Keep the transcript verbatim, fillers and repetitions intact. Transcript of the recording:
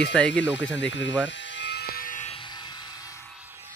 इस टाइप की लोकेशन देख लो एक बार।